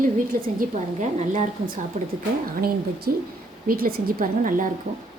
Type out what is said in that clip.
வீட்டில் செஞ்சு பாருங்கள், நல்லாயிருக்கும் சாப்பிட்றதுக்கு. ஆனியன் பஜ்ஜி வீட்டில் செஞ்சு பாருங்கள், நல்லாயிருக்கும்.